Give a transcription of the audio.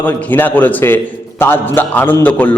ঘৃণা করেছে, তার জন্য আনন্দ করলো।